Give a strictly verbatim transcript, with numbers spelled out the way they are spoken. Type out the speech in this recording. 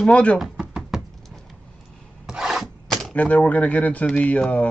Mojo. And then we're gonna get into the, uh,